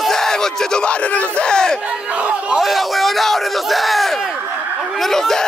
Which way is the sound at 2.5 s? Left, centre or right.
Centre.